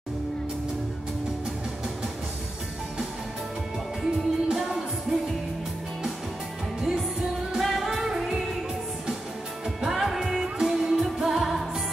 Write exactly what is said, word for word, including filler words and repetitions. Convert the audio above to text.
Walking down the street and distant memories are buried in the past.